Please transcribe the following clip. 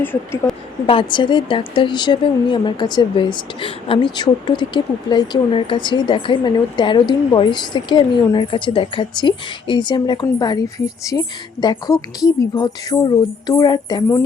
সত্যি কথা, বাচ্চাদের ডাক্তার হিসাবে উনি আমার কাছে বেস্ট। আমি ছোট্ট থেকে পুপলাইকে ওনার কাছেই দেখাই, মানে ও 13 দিন বয়স থেকে আমি ওনার কাছে দেখাচ্ছি। এই যে আমরা এখন বাড়ি ফিরছি, দেখো কি বীভৎস রোদ্দুর আর তেমনই।